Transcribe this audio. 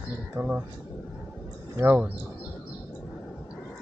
Tolo. Yaw.